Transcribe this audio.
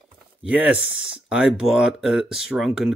Yes, I bought a shrunken